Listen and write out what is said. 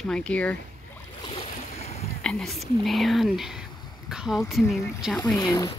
My gear. And this man called to me gently and